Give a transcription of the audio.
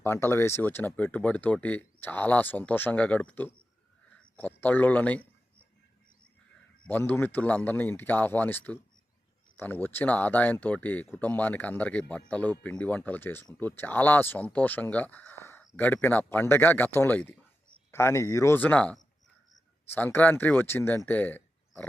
పంటలు వేసి వచ్చిన పెట్టుబడితోటి చాలా సంతోషంగా గడుపుతూ కొత్తళ్ళని బంధుమిత్రులందరినీ ఇంటికి ఆహ్వానిస్తూ తను వచ్చిన ఆదాయంతో కుటుంబానికి అందరికీ బట్టలు పిండి వంటలు చేసుకుంటూ చాలా సంతోషంగా గడిపిన పండగ గతంలో ఇది. కానీ ఈ రోజున సంక్రాంతి వచ్చిందంటే.